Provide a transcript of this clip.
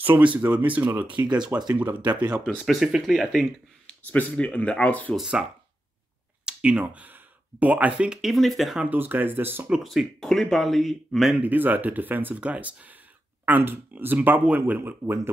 So obviously they were missing a lot of key guys who I think would have definitely helped them. Specifically, I think, specifically in the outfield side, you know. But I think even if they had those guys, there's some, look, see, Koulibaly, Mendy, these are the defensive guys. And Zimbabwe, when they